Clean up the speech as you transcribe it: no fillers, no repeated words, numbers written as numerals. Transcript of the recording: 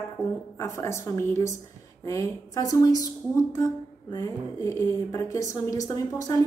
Com as famílias, né? Fazer uma escuta, né? Para que as famílias também possam